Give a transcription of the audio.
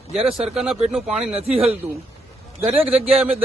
જ્યારે સરકારના પેટનું પાણી નથી હલતું, દરેક જગ્યાએ અમે.